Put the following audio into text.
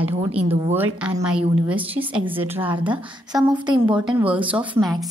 Childhood in the World and My Universities, etc. are the some of the important works of Max.